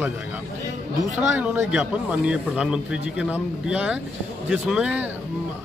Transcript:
जाएगा। दूसरा, इन्होंने ज्ञापन माननीय प्रधानमंत्री जी के नाम दिया है, जिसमें